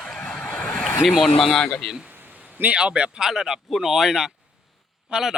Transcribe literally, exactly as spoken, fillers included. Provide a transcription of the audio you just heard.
นิมนต์มางานกฐิน นี่เอาแบบพระระดับผู้น้อยนะ พระระดับ